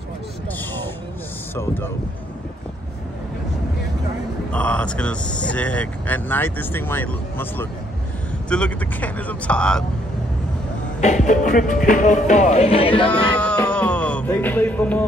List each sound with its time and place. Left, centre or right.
1.5 s speech: centre
4.5 s speech: centre
11.0 s speech: left
11.8 s music: left
13.4 s music: centre